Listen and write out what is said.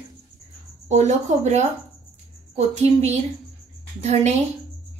ओलं खोबरं, कोथिंबीर, धणे.